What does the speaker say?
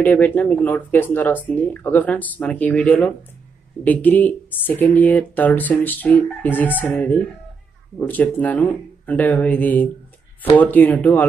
Video పెట్టినా మీకు notification ద్వారా వస్తుంది. ఓకే ఫ్రెండ్స్, మనకి ఈ వీడియోలో degree second year third semester physics అనేది ఇప్పుడు చెప్తున్నాను. అంటే ఇది ఫోర్త్ యూనిట్.